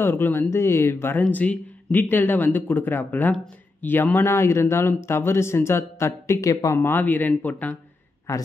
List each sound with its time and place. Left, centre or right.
0.0 s speech: left
0.5 s speech: left
1.2 s speech: left
1.9 s speech: left
6.8 s speech: left
8.3 s speech: left